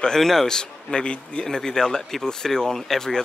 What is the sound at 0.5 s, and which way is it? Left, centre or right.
Speech, left.